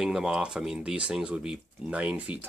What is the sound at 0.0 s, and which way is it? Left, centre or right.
Speech, centre.